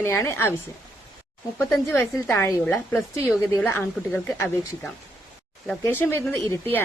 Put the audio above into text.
ആവശ്യം. 35 വയസ്സിൽ താഴെയുള്ള +2 യോഗ്യതയുള്ള ആൺകുട്ടികൾക്ക് അപേക്ഷിക്കാം. ലൊക്കേഷൻ വരുന്നത് ഇരിട്ടിയാണ്.